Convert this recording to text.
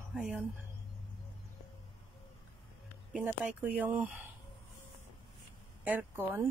Ayun. Pinatay ko yung aircon.